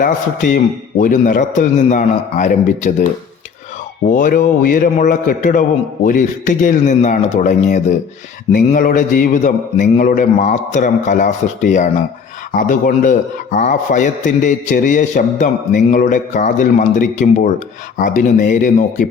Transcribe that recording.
കലാസൃഷ്ടിയും ഒരു നിറത്തിൽ നിന്നാണ് ആരംഭിച്ചത്. ഓരോ ഉയരമുള്ള കെട്ടിടവും ഒരു ഇഷ്ടികയിൽ നിന്നാണ് തുടങ്ങിയത്. നിങ്ങളുടെ ജീവിതം നിങ്ങളുടെ മാത്രം കലാസൃഷ്ടിയാണ്. അതുകൊണ്ട് ആ ഭയത്തിന്റെ ചെറിയ ശബ്ദം നിങ്ങളുടെ കാതിൽ മന്ത്രിക്കുമ്പോൾ അതിനു നേരെ നോക്കി.